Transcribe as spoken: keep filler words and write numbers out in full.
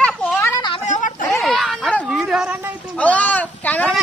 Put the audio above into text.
పోవాలా నా మీద పడతావు. అరే వీడియో రన్ అవుతుంది. ఓ కెమెరా.